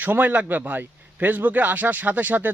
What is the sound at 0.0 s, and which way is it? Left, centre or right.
A man's voice, right.